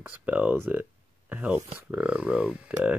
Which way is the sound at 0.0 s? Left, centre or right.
Centre.